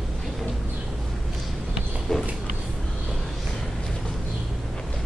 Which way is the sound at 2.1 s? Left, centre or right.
Centre.